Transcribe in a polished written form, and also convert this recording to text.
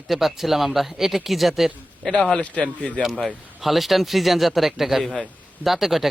দেখতে পাচ্ছিলাম আমরা, এটা কি জাতের? এটা হলস্টেইন ফ্রিজিয়ান ভাই। হলস্টাইন ফ্রিজিয়ান জাতের একটা গাভী। ভাই। দাঁতে কয়টা?